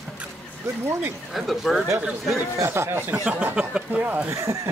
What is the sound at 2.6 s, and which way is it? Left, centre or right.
Speech, right.